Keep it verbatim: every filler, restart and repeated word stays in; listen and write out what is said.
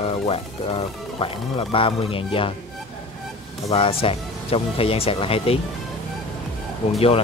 Quạt khoảng là ba mươi nghìn giờ và sạc trong thời gian sạc là hai tiếng. Nguồn vô là.